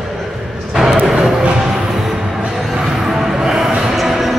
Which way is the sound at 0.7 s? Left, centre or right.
Centre.